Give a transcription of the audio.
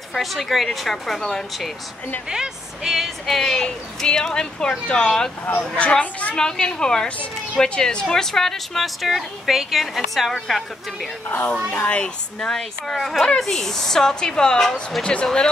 Freshly grated sharp provolone cheese. And this is a veal and pork dog, Oh, nice. Drunk smoking horse, which is horseradish mustard, bacon, and sauerkraut cooked in beer. Oh, nice, nice, nice. What are these? Salty balls, which is a little